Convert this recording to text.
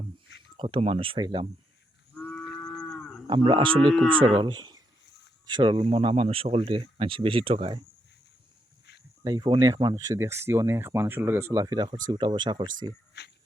কত মানুষ পাইলাম। আমরা আসলে খুব সরল সরল মনা মানুষ সকলরে মানুষ বেশি ঠকায়। লাইফে অনেক মানুষে দেখছি, অনেক মানুষের লগে চলাফেরা করছি, উঠা বসা করছি।